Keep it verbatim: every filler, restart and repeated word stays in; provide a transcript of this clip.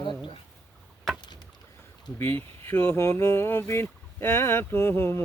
বিশ্ব নবীন এত।